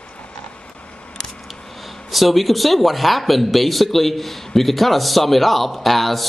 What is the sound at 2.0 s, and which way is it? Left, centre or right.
A man's voice, centre.